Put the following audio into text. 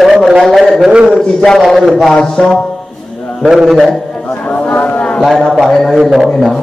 Ma lai lai ke ki cha la la pa song. Lo le le. Lai na pa e na ye lo ni na.